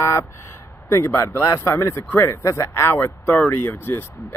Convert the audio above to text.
Think about it. The last 5 minutes of credits, that's an hour 30 of just